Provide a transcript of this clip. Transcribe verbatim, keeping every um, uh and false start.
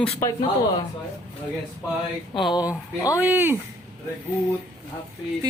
Spike na to ah. Again, Spike, Oo. Oy! Reboot, Happy.